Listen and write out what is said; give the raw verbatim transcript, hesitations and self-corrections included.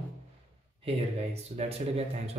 here guys. So that's it guys, thanks.